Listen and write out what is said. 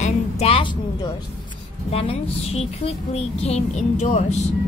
And dashed indoors. That means she quickly came indoors.